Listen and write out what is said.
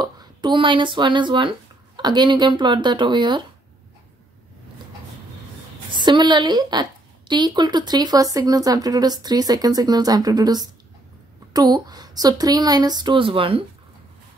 2 minus 1 is 1. Again you can plot that over here. Similarly, at t equal to 3, first signal's amplitude is 3, second signal's amplitude is 2. So 3 minus 2 is 1.